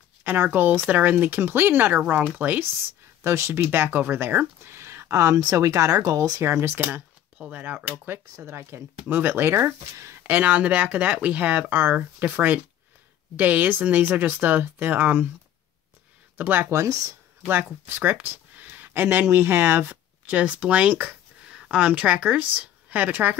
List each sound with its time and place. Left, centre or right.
0.2 s speech: right
6.4 s speech: right
7.3 s speech: centre; by 10.1 s right
10.2 s speech: centre
16.3 s speech: right
16.7 s speech: right
17.5 s speech: right